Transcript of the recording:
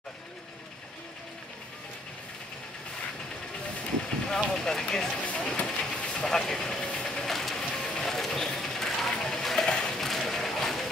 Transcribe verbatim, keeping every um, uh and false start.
ना होता रे।